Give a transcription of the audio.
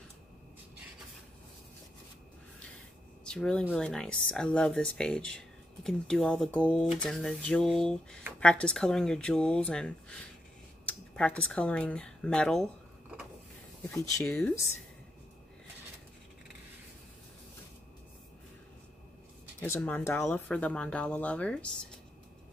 It's really, really nice. I love this page. You can do all the golds and the jewel, practice coloring your jewels and practice coloring metal if you choose. Here's a mandala for the mandala lovers.